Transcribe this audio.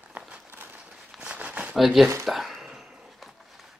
Aquí está.